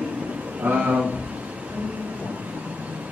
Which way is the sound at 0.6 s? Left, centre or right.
Right.